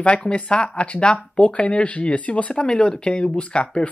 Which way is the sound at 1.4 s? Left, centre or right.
Left.